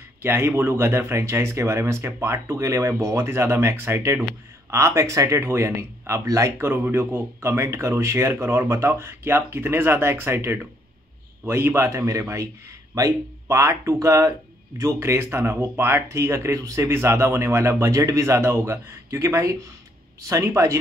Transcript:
क्या ही बोलूँ गदर फ्रेंचाइज के बारे में, इसके पार्ट 2 के लिए भाई बहुत ही ज़्यादा मैं एक्साइटेड हूँ। आप एक्साइटेड हो या नहीं? आप लाइक करो वीडियो को, कमेंट करो, शेयर करो और बताओ कि आप कितने ज़्यादा एक्साइटेड हो। वही बात है मेरे भाई, भाई पार्ट 2 का जो क्रेज़ था ना, वो पार्ट 3 का क्रेज़ उससे भी ज़्यादा होने वाला, बजट भी ज़्यादा होगा, क्योंकि भाई सनी पाजी।